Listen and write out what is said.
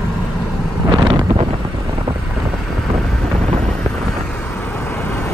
(no speech)